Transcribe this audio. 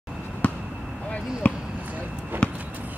Waaye gis nga.